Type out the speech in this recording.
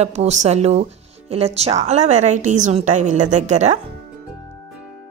పూసలు, ఇలా చాలా వెరైటీస్ ఉంటాయి వీళ్ళ దగ్గర.